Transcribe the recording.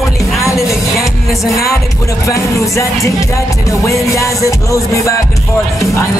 Lonely island again, there's an addict with a pen who's addicted to the wind as it blows me back and forth. I